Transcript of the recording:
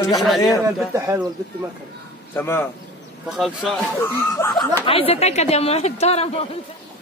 إحنا إيه؟ البت حلوة، البت مكنه. تمام. فخلصان. عايزه اتاكد يا محترمه.